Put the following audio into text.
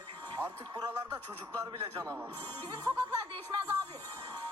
Artık buralarda çocuklar bile canavar. Bizim sokaklar değişmez abi.